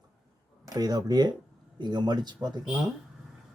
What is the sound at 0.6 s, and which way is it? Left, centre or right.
Speech, right.